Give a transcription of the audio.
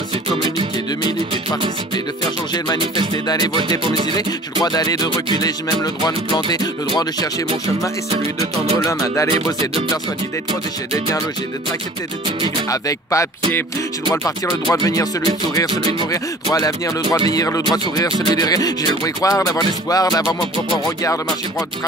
C'est de communiquer, de militer, de participer, de faire changer, de manifester, d'aller voter pour mes idées. J'ai le droit d'aller, de reculer, j'ai même le droit de me planter, le droit de chercher mon chemin et celui de tendre la main, d'aller bosser, de me faire soigner, d'être protégé, d'être bien logé, d'être accepté, d'être immigré avec papier. J'ai le droit de partir, le droit de venir, celui de sourire, celui de mourir, droit à l'avenir, le droit de vieillir, le droit de sourire, celui de rire. J'ai le droit d'y croire, d'avoir l'espoir, d'avoir mon propre regard, de marcher droit, de